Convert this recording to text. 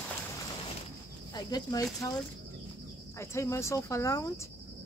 I get my towel, I tie myself around.